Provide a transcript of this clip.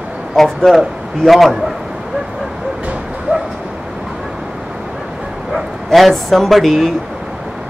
Of the beyond as somebody.